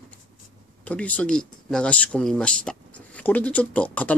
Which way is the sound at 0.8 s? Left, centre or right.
Centre.